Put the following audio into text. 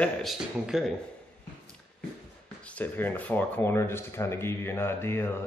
Attached, okay. Step here in the far corner just to kind of give you an idea.